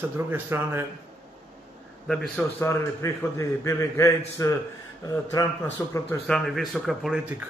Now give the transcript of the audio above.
Sa druge strane, da bi se ostvarili prihodi, Bill Gates, Trump na suprotnoj strani, visoka politika.